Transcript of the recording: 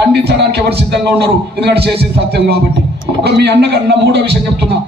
ఖండించడానికి ఎవరు సిద్ధంగా ఉన్నారు? ఎందుకంటే చేసింది సత్యం కాబట్టి. మీ అన్నకన్నా మూడో విషయం చెప్తున్నా.